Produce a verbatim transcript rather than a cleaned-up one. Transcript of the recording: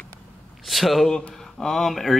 So, um, or